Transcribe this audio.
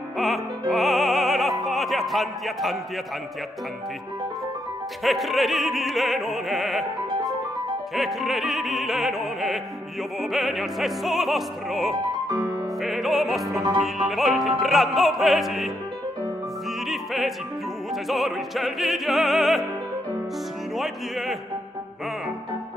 Ah, ah, la fate a tanti, a tanti, a tanti, a tanti, che credibile non è, che credibile non è. Io vo bene al sesso vostro, ve lo mostro mille volte il brando presi, vi difesi, più tesoro il ciel vi die, sino ai pie. Ah.